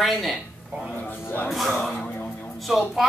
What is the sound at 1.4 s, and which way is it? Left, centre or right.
Speech, centre.